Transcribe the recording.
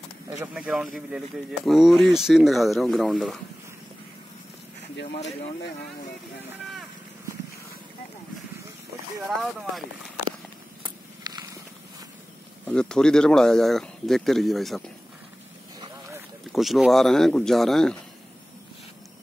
एक अपने ग्राउंड की भी ले लीजिए। पूरी सीन दिखा दे रहा हूँ ग्राउंड का। ये हमारा ग्राउंड है। हाँ, अब थोड़ी देर में उड़ाया जाएगा, देखते रहिए भाई साहब। कुछ लोग आ रहे हैं, कुछ जा रहे हैं।